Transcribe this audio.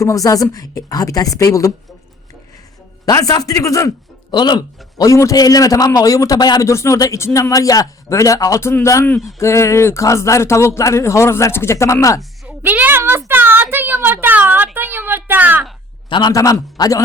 Kurmamız lazım. Aha bir tane sprey buldum. Lan saftirik uzun. Oğlum o yumurtayı elleme, tamam mı? O yumurta bayağı bir dursun orada. İçinden var ya böyle altından kazlar, tavuklar, horozlar çıkacak, tamam mı? Biliyorum usta, altın yumurta, altın yumurta. Tamam. Hadi.